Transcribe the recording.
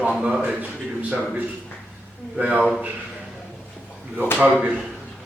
Anda hiç bilimsel bir veyahut lokal bir.